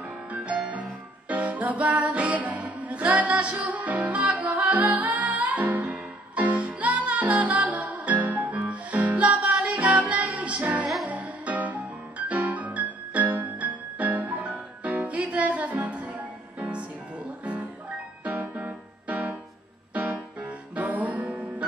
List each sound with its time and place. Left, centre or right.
0.3 s music: right
11.1 s piano: right
16.5 s music: right
18.6 s music: right
20.7 s music: right